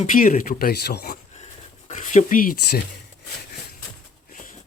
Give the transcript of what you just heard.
Wampiry tutaj są. Krwiopijcy.